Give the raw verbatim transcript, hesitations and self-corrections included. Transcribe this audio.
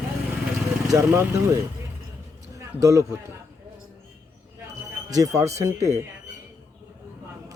যার মাধ্যমে দলপতি যে পার্সেন্টে।